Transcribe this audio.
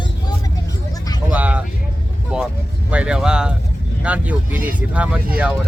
เพราะว่า บอกไว้แล้วว่างานงิ้วปีนี้สิพามาเที่ยว